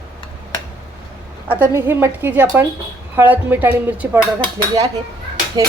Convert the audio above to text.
आता मी ही मटकी जी आपण हळद, मीठ आणि मिरची पावडर घातलेली आहे, हे.